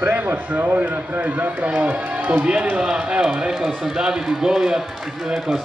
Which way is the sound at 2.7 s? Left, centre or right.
Right.